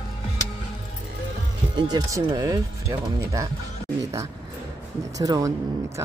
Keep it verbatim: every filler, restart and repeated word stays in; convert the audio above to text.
이제 짐을 부려봅니다. 이제 들어오니까.